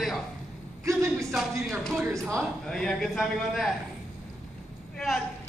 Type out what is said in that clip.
Good thing we stopped eating our boogers, huh? Oh yeah, good timing on that. Yeah.